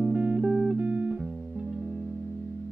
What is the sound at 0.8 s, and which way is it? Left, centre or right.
Music, right.